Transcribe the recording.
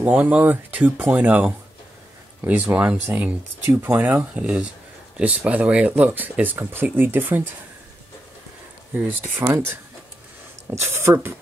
Lawnmower 2.0. The reason why I'm saying it's 2.0 is just by the way it looks, it's completely different. Here's the front. It's